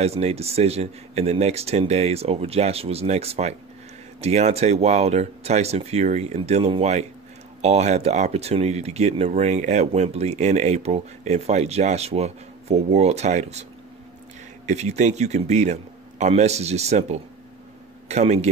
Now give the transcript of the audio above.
A decision in the next 10 days over Joshua's next fight. Deontay Wilder, Tyson Fury, and Dillian Whyte all have the opportunity to get in the ring at Wembley in April and fight Joshua for world titles. If you think you can beat him, our message is simple. Come and get